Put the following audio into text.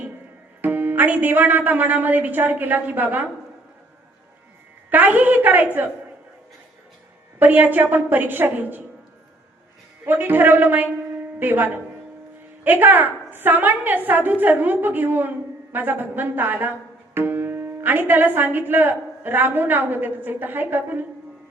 आणि देवानं आता मनामध्ये विचार केला की बाबा, काहीही करायचं पण याची आपण परीक्षा घ्यायची. कोणी ठरवलं माय? देवानं. एका सामान्य साधूचं रूप घेऊन माझा भगवंत आला आणि त्याला सांगितलं, रामू नाव होते त्याचं, इथं हाय का कुणी?